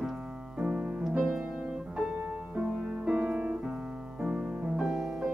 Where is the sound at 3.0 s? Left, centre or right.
Centre.